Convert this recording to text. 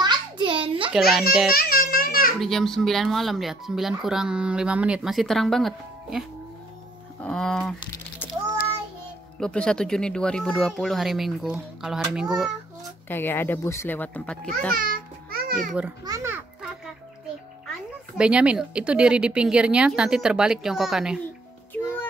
Gelandet. Udah jam 9 malam, lihat. 9 kurang 5 menit, masih terang banget ya. Oh. 21 Juni 2020 hari Minggu. Kalau hari Minggu kayak ada bus lewat tempat kita libur. Benyamin, itu diri di pinggirnya nanti terbalik jongkokannya.